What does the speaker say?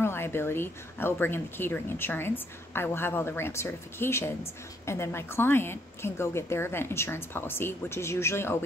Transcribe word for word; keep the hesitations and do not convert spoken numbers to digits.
Liability. I will bring in the catering insurance. I will have all the ramp certifications, and then my client can go get their event insurance policy, which is usually always